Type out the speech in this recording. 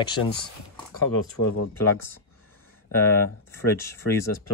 Connections, couple of 12-volt plugs, fridge, freezers.